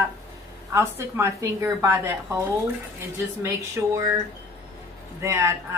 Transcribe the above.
I'll stick my finger by that hole and just make sure that